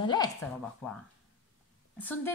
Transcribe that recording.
Cos'è sta roba qua? Sono.